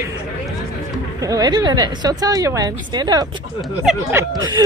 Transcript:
Wait a minute. She'll tell you when. Stand up.